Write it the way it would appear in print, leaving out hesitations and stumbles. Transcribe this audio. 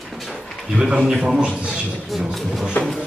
И вы там мне поможете сейчас, я вас попрошу.